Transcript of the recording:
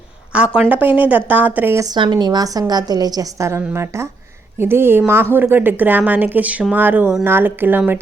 ఆ కొండపైనే దత్తాత్రేయ స్వామి నివాసంగా తెలియజేస్తారనమాట. ఇది మాహూర్గఢ్ గ్రామానికి సుమారు 4 కిలోమీటర్ల.